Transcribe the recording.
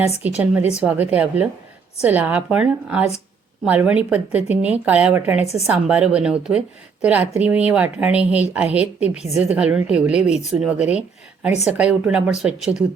आज किचनमध्ये स्वागत आहे आपलं. चला, आपण आज मालवणी पद्धतीने काळ्या वाटाण्याचं सांबार बनवतोय. तर रात्री मी वाटाणे हे आहेत ते भिजत घालून ठेवले वेचून वगैरे आणि सकाळी उठून आपण स्वच्छ धुत.